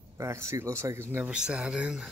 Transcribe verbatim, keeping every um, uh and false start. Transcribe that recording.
Back seat looks like it's never sat in.